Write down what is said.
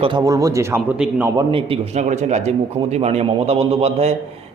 কথা বলবো যে সাম্প্রতিক নবান্নে একটি ঘোষণা করেছেন রাজ্যের মুখ্যমন্ত্রী মাননীয় মমতা বন্দ্যোপাধ্যায়।